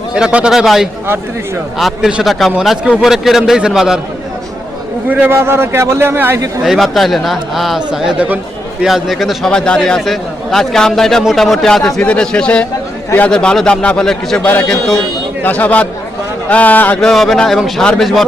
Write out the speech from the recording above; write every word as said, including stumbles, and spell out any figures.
এটা কত কয় ভাই? আটত্রিশশো। আটত্রিশশো টাকা মন। আজকে উপরে কিরম দিয়েছেন বাজার? উপরে বাজারে কেবলই আমি আইছি। এই মাত্র আসলে না? আচ্ছা, এই দেখুন পেঁয়াজ নিয়ে কিন্তু সবাই দাঁড়িয়ে আছে। আজকে আমদানিটা মোটামুটি আছে। সিজনের শেষে পেঁয়াজের ভালো দাম না পেলে কৃষক ভাইরা কিন্তু চাষাবাদ আহ, আগ্রহ হবে না এবং সার বেশি।